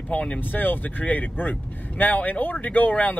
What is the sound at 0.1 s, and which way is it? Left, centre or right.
Speech, left.